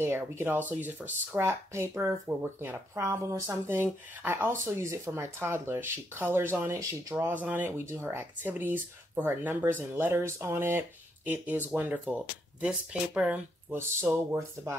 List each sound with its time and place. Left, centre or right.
0.0 s speech: right
0.6 s speech: right
1.4 s speech: right
3.0 s speech: right
3.6 s speech: right
4.5 s speech: right
6.7 s speech: right
7.2 s speech: right
7.7 s speech: right
13.7 s speech: right